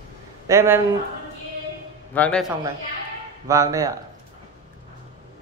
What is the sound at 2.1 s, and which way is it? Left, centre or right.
Speech, centre.